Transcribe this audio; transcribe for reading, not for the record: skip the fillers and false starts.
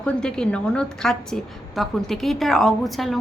থেকে ননদ খাচ্ছে তখন থেকেই তার অগোছালো।